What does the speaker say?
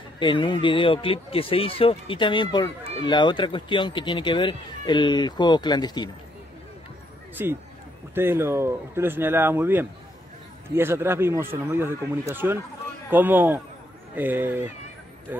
En un videoclip que se hizo y también por la otra cuestión que tiene que ver el juego clandestino. Sí, usted lo señalaba muy bien. Días atrás vimos en los medios de comunicación cómo